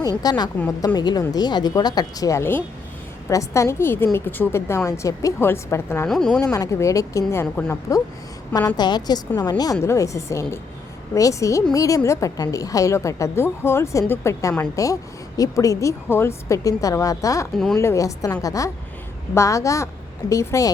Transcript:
ఇంకా నాకు ముద్ద మిగిలి ఉంది, అది కూడా కట్ చేయాలి. ప్రస్తుతానికి ఇది మీకు చూపిద్దామని చెప్పి హోల్స్ పెడుతున్నాను. నూనె మనకి వేడెక్కింది అనుకున్నప్పుడు మనం తయారు చేసుకున్నవన్నీ అందులో వేసేసేయండి. వేసి మీడియంలో పెట్టండి, హైలో పెట్టద్దు. హోల్స్ ఎందుకు పెట్టామంటే ఇప్పుడు ఇది హోల్స్ పెట్టిన తర్వాత నూనెలో వేస్తున్నాం కదా, బాగా డీప్ ఫ్రై.